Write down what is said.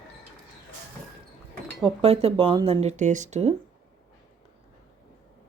పప్పు అయితే బాగుందండి టేస్ట్.